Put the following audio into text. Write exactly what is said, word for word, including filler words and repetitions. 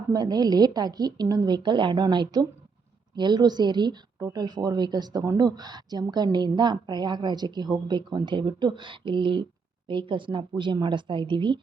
ಆದಮೇಲೆ ಲೇಟಾಗಿ ಇನ್ನೊಂದು vehicle add on ಆಯಿತು. ಎಲ್ಲರೂ ಸೇರಿ total four vehicles ತೊಗೊಂಡು ಜಮಖಂಡಿಯಿಂದ ಪ್ರಯಾಗ್ರಾಜಕ್ಕೆ ಹೋಗಬೇಕು ಅಂತ ಹೇಳಿಬಿಟ್ಟು ಇಲ್ಲಿ ವೆಹಿಕಲ್ಸ್ನ ಪೂಜೆ ಮಾಡಿಸ್ತಾ ಇದ್ದೀವಿ.